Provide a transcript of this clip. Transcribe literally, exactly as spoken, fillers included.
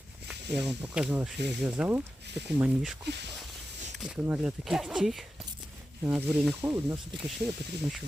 Я вам показувала, що я зв'язала таку маніжку. От вона для таких цих. На дворі не холодно, все-таки шия потрібно, щоб.